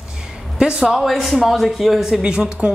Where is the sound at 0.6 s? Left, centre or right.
Right.